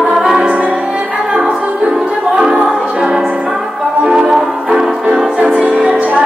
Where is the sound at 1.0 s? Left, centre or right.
Right.